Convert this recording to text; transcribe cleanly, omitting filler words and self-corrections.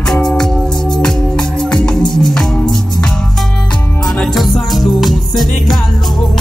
Ana cosaanu Sénégal.